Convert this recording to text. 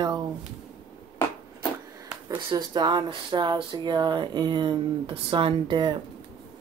This is the Anastasia in the Sundip.